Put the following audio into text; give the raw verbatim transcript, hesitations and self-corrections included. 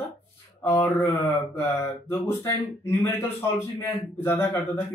और तो उस time numerical solve ही मैं ज़्यादा करता था।